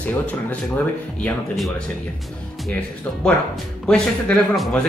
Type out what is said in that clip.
S8, en el S9 y ya no te digo el S10. ¿Qué es esto? Bueno, pues este teléfono, como es de